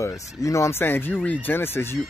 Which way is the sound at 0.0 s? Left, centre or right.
Left.